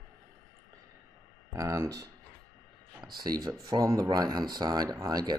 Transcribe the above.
And I see that from the right hand side I get